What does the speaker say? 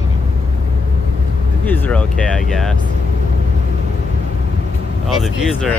The views are okay, I guess. Oh, the views are